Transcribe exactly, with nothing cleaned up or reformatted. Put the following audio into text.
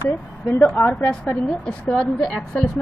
से window are press करेंगे। इसके बाद मुझे एक्सेल इसमें।